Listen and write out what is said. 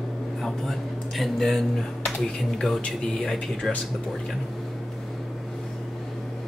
Output, and then we can go to the IP address of the board again.